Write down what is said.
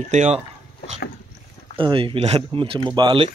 Tiyo. Ay, pila naman siya mabali.